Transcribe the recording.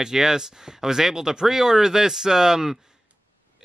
IGS. I was able to pre-order this,